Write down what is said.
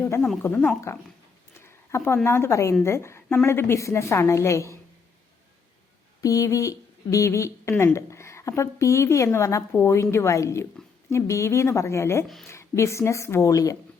നമുക്കൊന്ന് നോക്കാം. അപ്പോൾ ഒന്നാമത് പറയുന്നത്, നമ്മളിത് ബിസിനസ്സാണല്ലേ, PV BV എന്നുണ്ട്. അപ്പോൾ PV എന്ന് പറഞ്ഞാൽ പോയിന്റ് വാല്യൂ, ഇനി BV എന്ന് പറഞ്ഞാൽ ബിസിനസ് വോളിയം.